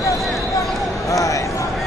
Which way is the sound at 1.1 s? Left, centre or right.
Left.